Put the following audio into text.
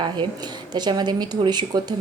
आहे. त्याच्यामध्ये मी थोडीशी कोथिंबीर.